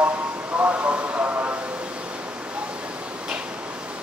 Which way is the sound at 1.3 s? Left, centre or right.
Right.